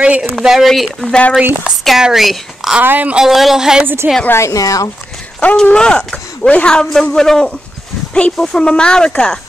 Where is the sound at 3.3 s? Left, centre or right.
Centre.